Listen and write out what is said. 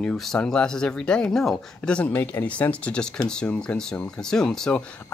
New sunglasses every day? No, it doesn't make any sense to just consume, consume, consume. So